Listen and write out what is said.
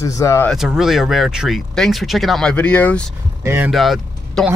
It's a really a rare treat. Thanks for checking out my videos, and don't